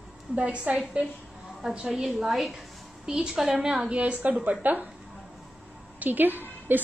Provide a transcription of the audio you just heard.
Back side पे। अच्छा, ये light peach colour में आ गया इसका दुपट्टा, ठीक है।